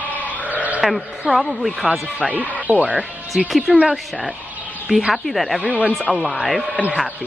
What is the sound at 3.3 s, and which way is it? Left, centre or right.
Speech, right.